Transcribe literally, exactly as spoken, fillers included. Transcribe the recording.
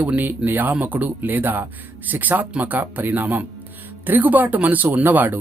దేవుని నియామకుడు లేదా శిక్షాత్మక పరిణామం. తిరుగుబాటు మనసు ఉన్నవాడు.